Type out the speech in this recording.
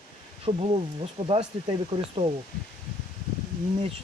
Що було в господарстві, те й використовував.